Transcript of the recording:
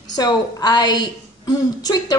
So I tweaked